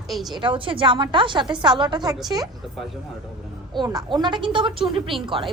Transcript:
এই যে এটা হচ্ছে জামাটা, সাথে সালোয়ারটা থাকছে। এটা পায়জামা আর এটা হবে ওড়না। ওড়নাটা কিন্তু আবার চুনরি প্রিন্ট করা।